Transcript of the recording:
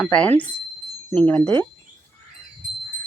Friends, நீங்கள் வந்து.